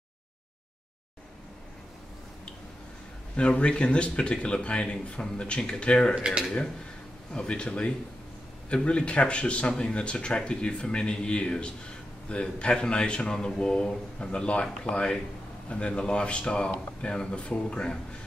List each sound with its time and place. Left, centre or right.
3.3 s a man's voice: left
7.3 s a man's voice: left